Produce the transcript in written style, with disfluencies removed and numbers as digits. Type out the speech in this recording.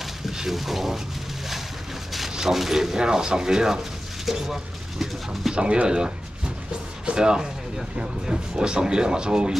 烧锅，三个，你看有三个啊，三个来着，对啊，我三个嘛足好。